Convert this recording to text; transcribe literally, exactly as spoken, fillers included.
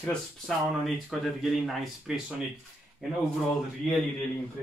Crisp sound on it. It's got a really nice press on it, and overall really, really impressive.